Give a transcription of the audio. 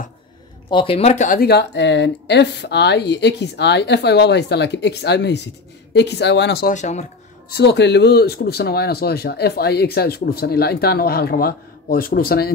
Okay, marka adiga fi iyo xi, fi waaba haystaa, laakiin xi ma haysatid. Xi waa inaa soo heshaa. Marka sidoo kale labadooda isku dhufsana waa inaa soo heshaa, fi xi isku dhufsan. Ilaa intaana waxaa la rabaa oo isku dhufsana.